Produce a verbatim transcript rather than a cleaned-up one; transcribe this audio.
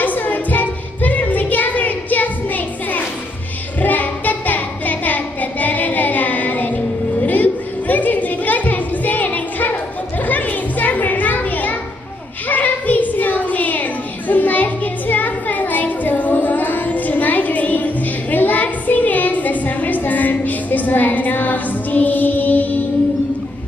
So intense, put them together, it just makes sense. Winter's a good time to stay in and cuddle, but put me in summer and I'll be a happy snowman. When life gets rough, I like to hold on to my dreams, relaxing in the summer sun, just letting off steam.